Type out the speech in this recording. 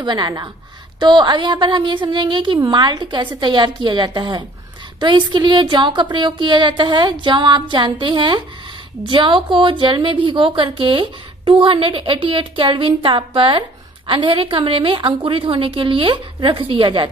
बनाना। तो अब यहाँ पर हम ये समझेंगे कि माल्ट कैसे तैयार किया जाता है। तो इसके लिए जौ का प्रयोग किया जाता है। जौ आप जानते हैं, जौ को जल में भिगो करके 288 केल्विन ताप पर अंधेरे कमरे में अंकुरित होने के लिए रख दिया जाता।